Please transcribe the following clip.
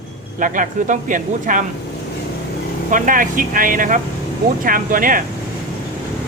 หลักๆ คือต้องเปลี่ยนบูชชาม Honda Click i นะครับ บูชชามตัวเนี้ย